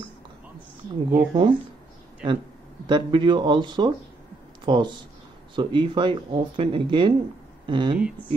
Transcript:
Go home, and that video also pause. So if I open again and